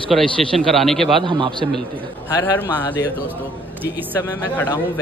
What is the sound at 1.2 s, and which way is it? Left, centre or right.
Speech, right.